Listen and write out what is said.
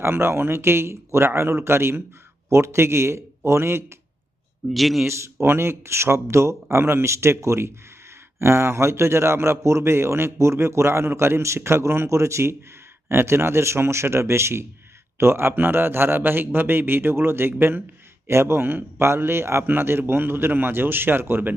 আমরা অনেকেই কোরআনুল কারিম পড়তে গিয়ে অনেক জিনিস, অনেক শব্দ আমরা মিস্টেক করি। হয়তো যারা আমরা অনেক পূর্বে কোরআনুল কারিম শিক্ষা গ্রহণ করেছি তেনাদের সমস্যাটা বেশি। তো আপনারা ধারাবাহিকভাবে এই ভিডিওগুলো দেখবেন এবং পারলে আপনাদের বন্ধুদের মাঝেও শেয়ার করবেন।